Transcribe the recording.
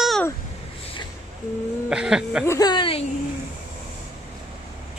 Morning.